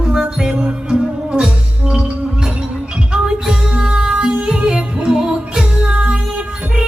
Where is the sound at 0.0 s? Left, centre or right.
Centre.